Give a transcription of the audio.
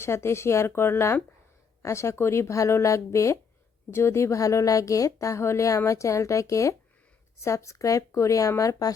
সাথে শেয়ার করলাম। আশা করি ভালো লাগবে। যদি ভালো লাগে তাহলে আমার চ্যানেলটাকে সাবস্ক্রাইব করে আমার পাশে।